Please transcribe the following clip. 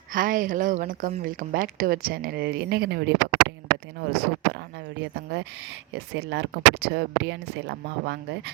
Hi, hello, வணக்கம். Welcome back to our channel. இன்றைக்கி என்ன வீடியோ பார்க்க போகிறீங்கன்னு பார்த்தீங்கன்னா, ஒரு சூப்பரான வீடியோ தாங்க. எஸ், எல்லாருக்கும் பிடிச்ச பிரியாணி செய்யலாமா வாங்க.